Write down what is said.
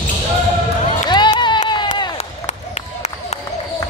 Yeah!